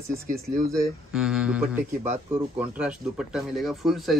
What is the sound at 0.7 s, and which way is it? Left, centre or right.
Speech, centre.